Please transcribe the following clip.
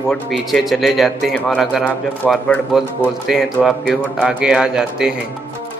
होंठ पीछे चले जाते हैं और अगर आप जब फॉरवर्ड बोलते हैं तो आपके होंठ आगे आ जाते हैं।